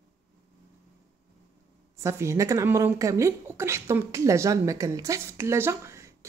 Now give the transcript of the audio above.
صافي هنا كنعمرهم كاملين وكنحطهم في الثلاجة، المكان اللي تحت في الثلاجة.